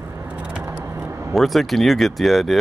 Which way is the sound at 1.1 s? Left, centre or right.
Right.